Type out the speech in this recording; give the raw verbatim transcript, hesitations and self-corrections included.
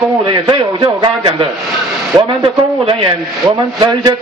公务人员，所以我就我刚刚讲的，我们的公务人员，我们的一些。